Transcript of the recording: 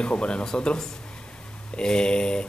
Para nosotros.